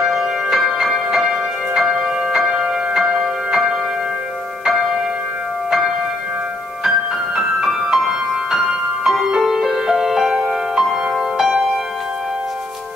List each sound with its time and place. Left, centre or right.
0.0 s music: centre
7.3 s music: centre